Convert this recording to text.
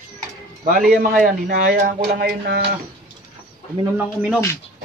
Bali yung mga yan, hinahayaan ko lang ngayon na uminom ng uminom.